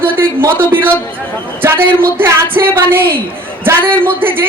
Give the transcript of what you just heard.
রাজনৈতিক মতবিরোধ যাদের মধ্যে আছে বা নেই, যাদের মধ্যে যে